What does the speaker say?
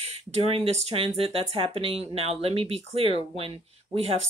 During this transit that's happening now, let me be clear, when we have